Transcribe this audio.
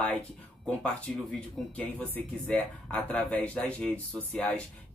Like, compartilhe o vídeo com quem você quiser através das redes sociais.